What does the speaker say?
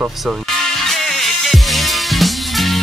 Officer.